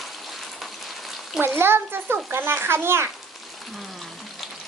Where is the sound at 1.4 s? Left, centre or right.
Right.